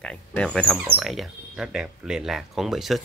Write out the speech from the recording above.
Cảnh đây là bên hông của máy nha, rất đẹp, liền lạc, không bị xước.